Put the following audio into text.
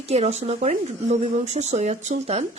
কে রচনা করেন? নবীবংশ সৈয়দ সুলতান।